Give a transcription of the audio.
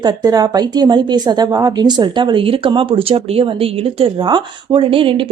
கத்துறா, பைத்தியம் மாதிரி பேசாத வா அப்படின்னு சொல்லிட்டு அவளை இறுக்கமா பிடிச்சி அப்படியே வந்து இழுத்துடுறான். உடனே ரெண்டு